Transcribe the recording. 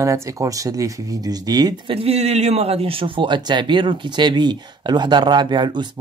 قناة école الشاذلي في فيديو جديد. في الفيديو ديال اليوم غادي نشوفوا التعبير الكتابي، الوحدة الرابعة، الأسبوع.